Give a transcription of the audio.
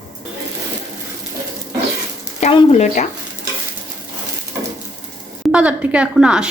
কেমন হলো এটা? বাজার থেকে এখনো।